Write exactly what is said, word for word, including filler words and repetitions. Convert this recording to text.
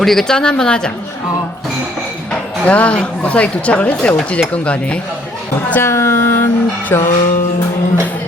우리 이거 짠 한번 하자. 어. 야, 무사히 도착을 했어요. 어찌됐건 간에. 짠, 짠.